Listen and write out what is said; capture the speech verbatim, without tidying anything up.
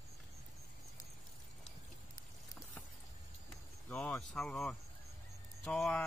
Rồi, xong rồi. Cho.